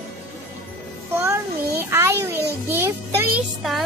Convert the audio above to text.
For me, I will give 3 stars.